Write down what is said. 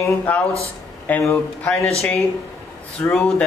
Out and will penetrate through the